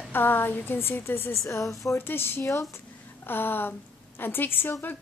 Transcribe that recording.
You can see this is a Forte Shield antique silver.